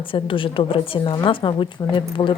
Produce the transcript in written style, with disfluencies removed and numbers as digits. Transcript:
Це дуже добра ціна. У нас, мабуть, вони були.